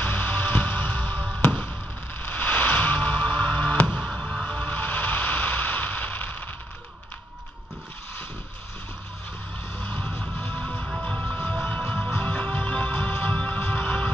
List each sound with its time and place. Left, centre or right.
0.0 s music: left; by 4.5 s centre
4.5 s a sound: left
9.8 s music: left